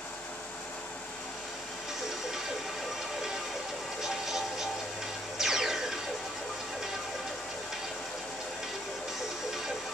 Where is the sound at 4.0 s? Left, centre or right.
Centre.